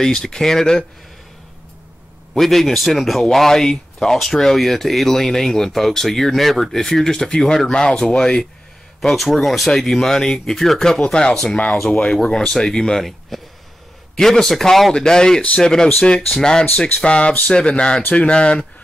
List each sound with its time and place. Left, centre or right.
0.0 s speech: centre
2.3 s speech: centre
9.0 s speech: centre
11.7 s speech: centre
12.0 s speech: centre